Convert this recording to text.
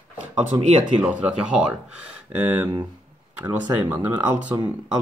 Allt som är tillåtet att jag har. Eller vad säger man? Nej, men allt som